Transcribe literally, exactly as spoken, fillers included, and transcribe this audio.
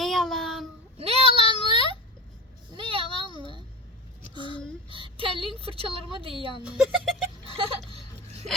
Ne yalan? Ne yalan mı? Ne yalan mı? Terliğin fırçalarıma değil yalnız.